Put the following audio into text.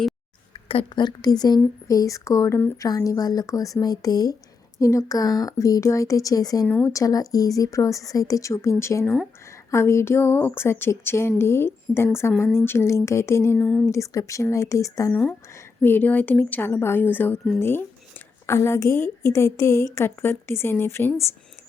Cut work design వేసుకోవడం రాని వాళ్ళ కోసం అయితే నేను ఒక వీడియో అయితే చేశాను. చాలా ఈజీ ప్రాసెస్ అయితే చూపించాను. ఆ వీడియో ఒకసారి చెక్ చేయండి. దానికి సంబంధించిన లింక్ అయితే నేను డిస్క్రిప్షన్లో అయితే ఇస్తాను. వీడియో అయితే మీకు చాలా బాగా యూజ్ అవుతుంది. అలాగే ఇదైతే కట్ వర్క్ డిజైనే ఫ్రెండ్స్.